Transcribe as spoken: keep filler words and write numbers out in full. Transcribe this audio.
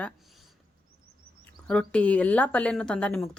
ರೊಟ್ಟಿ ಎಲ್ಲ ಪಲ್ಯನೂ ತಂದಾರ ನಿಮಗೆ.